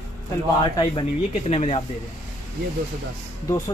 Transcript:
तलवार टाइप बनी हुई है, कितने में आप दे रहे हैं? ये 210। 200।